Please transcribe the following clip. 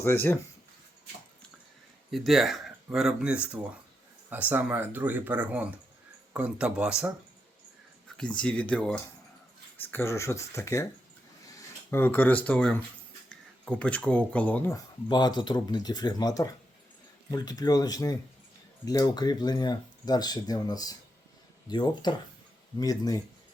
Процесі йде виробництво, а саме другий перегон контабаса. В кінці відео скажу, що це таке. Ми використовуємо купачкову колону, багатотрубний дефлегматор мультипленочний для укріплення. Далі йде у нас діоптер мідний.